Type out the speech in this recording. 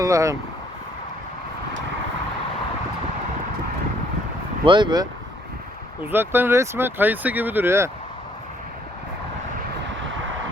Allah'ım. Vay be. Uzaktan resmen kayısı gibi duruyor ha.